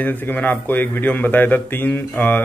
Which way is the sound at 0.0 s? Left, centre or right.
Left.